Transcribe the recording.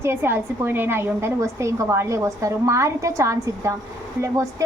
చేసి అలసిపోయినైనా అయి ఉండాలి. వస్తే ఇంకా వాళ్ళే వస్తారు. మారితే ఛాన్స్ ఇద్దాం, వస్తే.